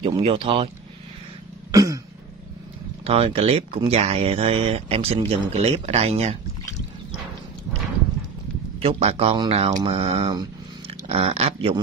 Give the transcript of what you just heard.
Dụng vô thôi. Thôi clip cũng dài rồi, thôi em xin dừng clip ở đây nha. Chúc bà con nào mà áp dụng.